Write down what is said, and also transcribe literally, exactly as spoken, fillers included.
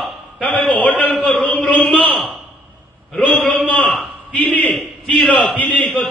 तपाईँको होटलको रुम रुममा रुम रुममा तिमी चिर तिमीको।